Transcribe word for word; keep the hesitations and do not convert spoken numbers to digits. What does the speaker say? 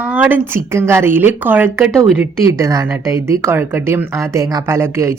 നാടൻ ചിക്കൻ കറിയിൽ കുഴക്കട്ട ഉരുട്ടിയിട്ടതാണ് കേട്ടോ ഇത്. കുഴക്കട്ടയും ആ തേങ്ങാപ്പാലൊക്കെ ഒഴിച്ച്.